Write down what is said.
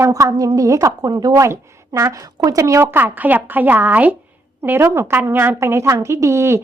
งความยินดีให้กับคุณด้วยนะ คุณจะมีโอกาสขยับขยาย ในเรื่องของการงานไปในทางที่ดี